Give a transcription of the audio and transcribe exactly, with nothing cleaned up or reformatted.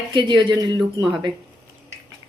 এক কেজি ওজনের লুকমা হবে।